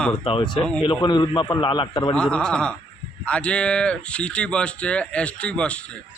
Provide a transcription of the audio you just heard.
ભરતા હોય છે, એ લોકોની વિરુદ્ધમાં પણ લાલ આંખ કરવાની જરૂર છે. હા, આજે સિટી બસ છે, એસટી બસ છે.